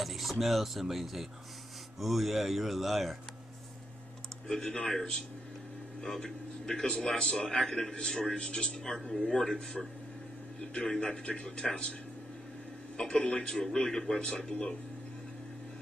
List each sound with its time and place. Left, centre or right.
0.0 s speech: centre
4.5 s a man's voice: centre
12.9 s a man's voice: centre